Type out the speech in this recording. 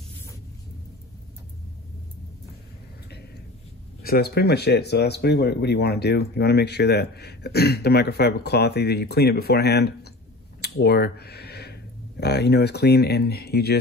So that's pretty much it. So that's pretty what you want to do. You want to make sure that the microfiber cloth, either you clean it beforehand or you know it's clean, and you